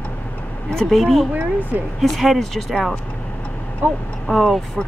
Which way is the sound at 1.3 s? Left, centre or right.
Right.